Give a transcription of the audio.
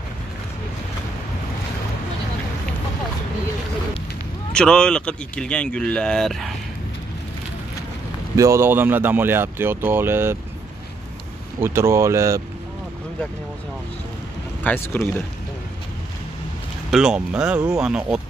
Chiroyli qilib ekilgan gullar. Bu yoqda odamlar dam olyapti, yotib olib, o'tirib olib. Qaysi kurugda? Ilonmi u ana ot.